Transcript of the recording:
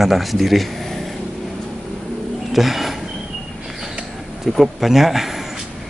Tanah sendiri. Udah cukup banyak.